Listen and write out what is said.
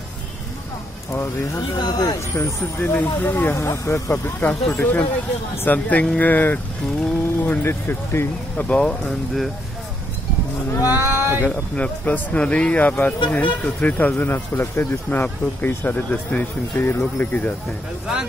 और यहाँ पे कोई एक्सपेंसिव भी नहीं है। यहाँ पर public transportation something 250 above and अगर अपना पर्सनली आप आते हैं तो 3000 आपको लगता है, जिसमें आपको कई सारे डेस्टिनेशन पे ये लोग लेके जाते हैं।